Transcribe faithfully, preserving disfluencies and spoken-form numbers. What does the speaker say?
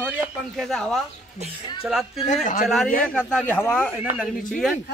और ये पंखे से हवा चलाती रही चला रही है, करता कि हवा इन्हें लगनी चाहिए।